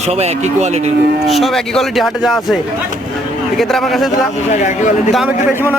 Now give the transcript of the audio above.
সবাই একই কোয়ালিটির গরু। সব একই কোয়ালিটি হাটে যা আছে। এক্ষেত্রে আমার কাছে দাম একটু বেশি মনে।